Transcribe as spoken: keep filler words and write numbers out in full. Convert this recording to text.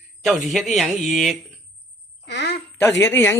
เจ้าสิเฮ็ดอีหยังอีก อ่ะ เจ้าสิเฮ็ดอีหยัง